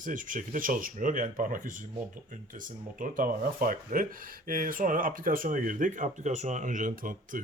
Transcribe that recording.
Hiçbir şekilde çalışmıyor. Yani parmak izi ünitesinin motoru tamamen farklı. Sonra aplikasyona girdik. Aplikasyona önceden tanıttığı.